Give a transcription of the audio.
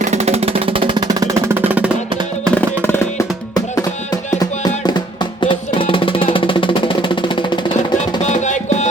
अथर्व शेट्टी, प्रसाद गायकवाड, दुसरा पुकार. अथप्पा गायकवाड.